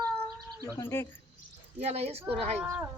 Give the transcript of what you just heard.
इकून देख. याला इस्कूर आहे.